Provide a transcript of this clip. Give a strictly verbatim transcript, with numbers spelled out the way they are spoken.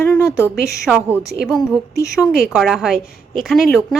সাধারণত বেশ সহজ এবং ভক্তির সঙ্গে করা হয়। এখানে লোকনাথ।